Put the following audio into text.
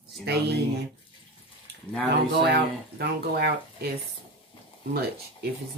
Stay in. Now don't go out. Don't go out as much if it's